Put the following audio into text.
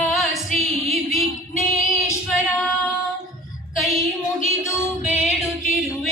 ಶ್ರೀ ವಿಘ್ನೇಶ್ವರ, ಕೈ ಮುಗಿದು ಬೇಡುತ್ತಿರುವೆ.